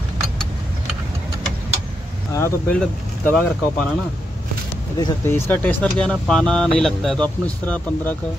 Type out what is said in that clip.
हाँ तो बेल्ट दबा के रखा हो पाना ना, तो देख सकते हैं इसका टेस्टर क्या है ना, पाना नहीं लगता है। तो अपन इस तरह 15 का।